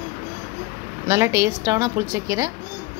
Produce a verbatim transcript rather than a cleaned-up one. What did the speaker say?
நல்லா டேஸ்ட்டான புளிச்சக்கீரை.